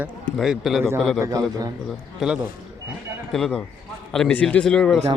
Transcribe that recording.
ভাই, পেলে দাও, পেলে দাও, পেলে দাও, পেলে দাও, পেলে দাও। আরে মিছিল টিছিল।